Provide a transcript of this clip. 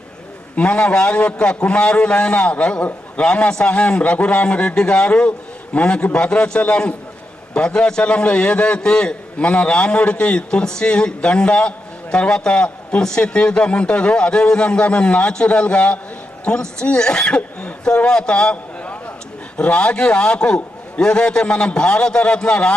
మన వారి యొక్క కుమారులైన రామసహాయం రఘురామిరెడ్డి గారు మనకి భద్రాచలంలో ఏదైతే మన రాముడికి తులసి దండ తర్వాత తులసి తీర్థం ఉంటుందో అదేవిధంగా మేము న్యాచురల్గా తులసి తర్వాత రాగి ఆకు ఏదైతే మన భారతరత్న.